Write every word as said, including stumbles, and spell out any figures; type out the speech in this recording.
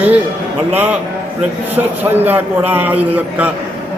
మళ్ళా ప్రత్యక్షంగా కూడా ఆయన యొక్క.